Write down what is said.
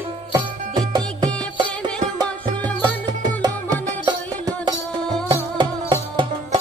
দিতে গিয়ে প্রেমের মাসুল মান কুলমান রইল না।